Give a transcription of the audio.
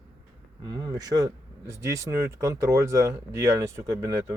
Ще здійснюють контроль за діяльністю Кабінету.